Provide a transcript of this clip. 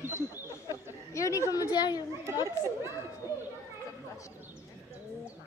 Jo, die kommen her hier. Platz.